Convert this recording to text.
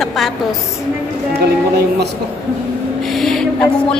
Sapatos. Ang galing ko na yung mask ko. Namumula.